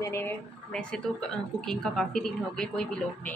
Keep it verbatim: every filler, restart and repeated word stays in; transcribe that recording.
मैंने वैसे तो कुकिंग का काफ़ी दिन हो गए, कोई व्लॉग नहीं।